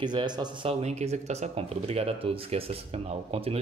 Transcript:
Quiser, é só acessar o link e executar sua compra. Obrigado a todos que acessam o canal. Continue.